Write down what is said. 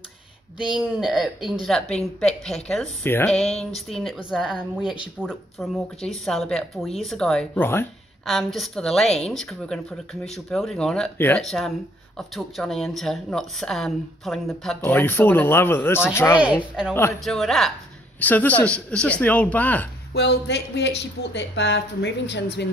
Then it ended up being backpackers. Yeah. And then it was we actually bought it for a mortgagee sale about 4 years ago. Right. Just for the land, because we were going to put a commercial building on it. Yeah. But I've talked Johnny into not pulling the pub down. Oh, you've fallen in love with it. That's the trouble. I have, and I want to do it up. So this is this the old bar? Well, we actually bought that bar from Revington's when